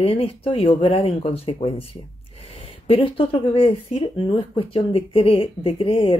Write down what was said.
En esto y obrar en consecuencia. Pero esto otro que voy a decir no es cuestión de creer.